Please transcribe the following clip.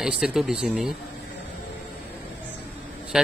Istri itu di sini. Saya